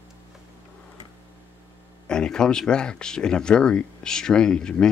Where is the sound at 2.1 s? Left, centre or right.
Centre.